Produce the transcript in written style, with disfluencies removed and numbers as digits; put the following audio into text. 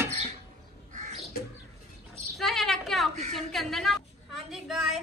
सही रख के आओ किचन के अंदर ना। हाँ जी गाइस।